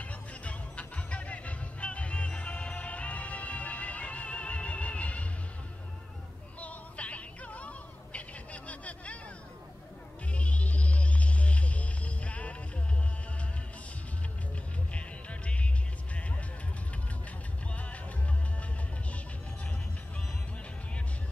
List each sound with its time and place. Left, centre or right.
0.0 s music: centre
6.6 s music: centre
10.3 s music: centre
14.9 s music: centre